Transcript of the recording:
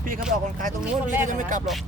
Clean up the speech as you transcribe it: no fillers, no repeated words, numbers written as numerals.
พี่เขาไปออกกำลังกายตรงนู้นพี่เขาจะไม่กลับหรอก